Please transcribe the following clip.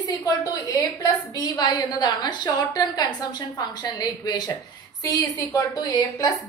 Is equal to A plus B Y എന്നതാണ് short run consumption ഫംഗ്ഷനിലെ equation. C is equal to A plus.